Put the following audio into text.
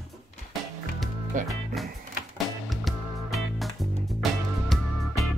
Okay.